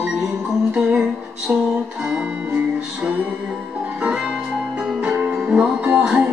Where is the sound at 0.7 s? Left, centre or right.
Centre.